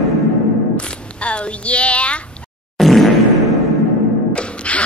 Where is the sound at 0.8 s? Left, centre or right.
Left.